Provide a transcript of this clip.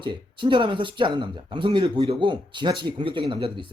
친절하면서 쉽지 않은 남자. 남성미를 보이려고 지나치게 공격적인 남자들이 있어요.